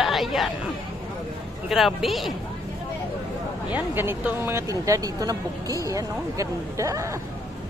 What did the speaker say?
Ayan. Grabe. Ayan, ganito ang mga tinda dito na bouquet. Ayan, oh, ganda.